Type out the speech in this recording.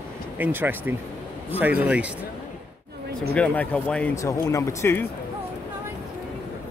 Interesting, to say the least. So we're going to make our way into hall number 2.